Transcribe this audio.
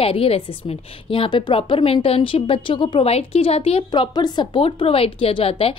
Career assessment. यहाँ पे proper mentorship बच्चों को प्रोवाइड की जाती है, proper support provide किया जाता है।